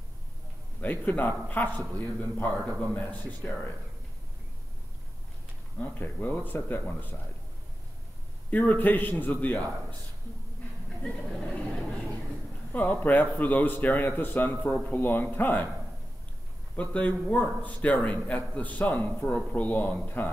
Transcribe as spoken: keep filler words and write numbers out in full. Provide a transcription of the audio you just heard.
They could not possibly have been part of a mass hysteria. Okay, well, let's set that one aside. Irritations of the eyes. Well, perhaps for those staring at the sun for a prolonged time. But they weren't staring at the sun for a prolonged time.